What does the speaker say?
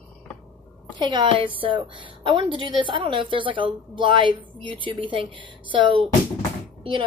Hey guys, so I wanted to do this. I don't know if there's like a live YouTube-y thing. So, you know,